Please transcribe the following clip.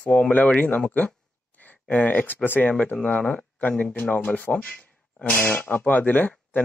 Formula വഴി നമുക്ക് express ചെയ്യാൻ പറ്റുന്നതാണ് conjunctive normal form. അപ്പോൾ അതിൽ തന്നെ.